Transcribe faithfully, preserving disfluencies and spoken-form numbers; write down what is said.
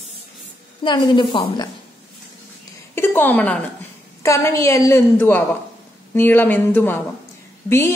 ഇതാണ് ഇതിന്റെ ഫോർമുല. ഇത് കോമൺ ആണ്, കാരണം ഈ എൽ എന്തും ആവാം, നീളം എന്തുമാവാം. ബി.